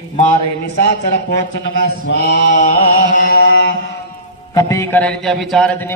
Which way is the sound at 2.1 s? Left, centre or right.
Left.